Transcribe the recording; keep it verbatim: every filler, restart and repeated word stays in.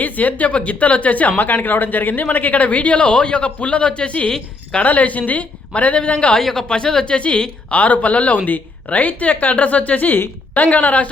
సేద్యపు గిత్తలు వచ్చేసి అమ్మకానికి రావడం జరిగింది. మనకి ఇక్కడ వీడియోలో ఈ యొక్క పుల్లది వచ్చేసి కడలేసింది. మరి అదేవిధంగా ఈ యొక్క పశువు వచ్చేసి ఆరు పళ్ళల్లో ఉంది. రైతు యొక్క అడ్రస్ వచ్చేసి తెలంగాణ రాష్ట్రం.